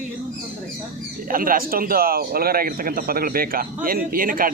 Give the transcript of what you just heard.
ಏನು ಅಂತಂದರೆ ಸರ್, ಅಂದ್ರೆ ಅಷ್ಟೊಂದು ವಲ್ಗರ್ ಆಗಿರ್ತಕ್ಕಂಥ ಪದಗಳು ಬೇಕಾ? ಏನಕ್ಕೆ?